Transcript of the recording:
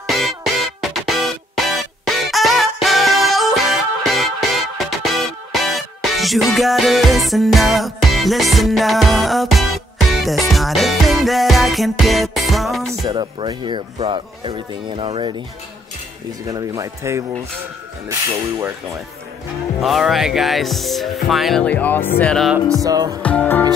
You gotta listen up, listen up. There's not a thing that I can't get from. Set up right here, brought everything in already. These are gonna be my tables, and this is what we're working with. All right, guys, finally all set up. So.